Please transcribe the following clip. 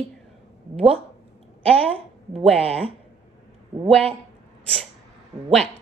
W, E, we, wet, wet.